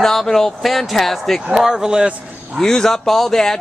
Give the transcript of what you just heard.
Phenomenal, fantastic, marvelous. Use up all the